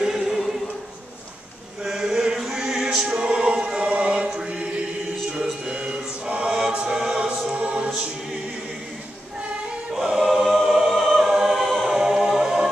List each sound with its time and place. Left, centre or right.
0.0 s choir: centre
1.9 s chant: centre
2.3 s music: centre; by 4.1 s right
5.3 s a sound: centre
5.8 s mantra: right
6.7 s choir: right
10.0 s choir: centre
10.9 s music: centre
11.3 s choir: centre